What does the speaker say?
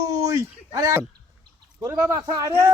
আরে ওরে বাবা, আরে।